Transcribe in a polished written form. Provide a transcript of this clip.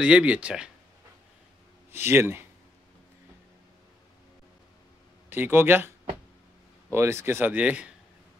ये भी अच्छा है, ये नहीं ठीक हो गया। और इसके साथ ये।